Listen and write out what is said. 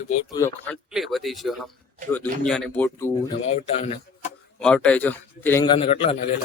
બોટું જો કેટલી બધી છે આમ જો, દુનિયાની બોટું ને વાવટા ને વાવટા જો તિરંગાને કેટલા લાગેલા.